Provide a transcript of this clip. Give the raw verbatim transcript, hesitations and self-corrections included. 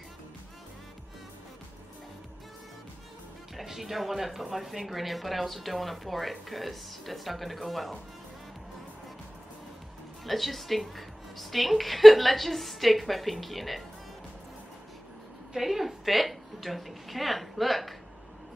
I actually don't want to put my finger in it, but I also don't want to pour it because that's not going to go well. Let's just stink. Stink? Let's just stick my pinky in it. Can it even fit? I don't think it can. Look.